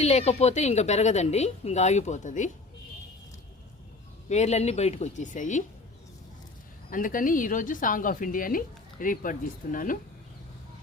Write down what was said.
లేకపోతే ఇంకా పెరగదండి, ఇంకా ఆగిపోతుంది. వేర్లన్నీ బయటకు వచ్చేసాయి. అందుకని ఈరోజు సాంగ్ ఆఫ్ ఇండియాని రీపాట్ చేస్తున్నాను.